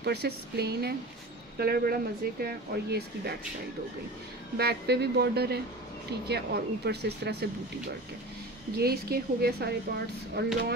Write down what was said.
ऊपर से प्लेन है, कलर बड़ा मज़े का है। और ये इसकी बैक साइड हो गई, बैक पे भी बॉर्डर है, ठीक है, और ऊपर से इस तरह से बूटी वर्क है। ये इसके हो गए सारे पार्ट्स। और लॉन।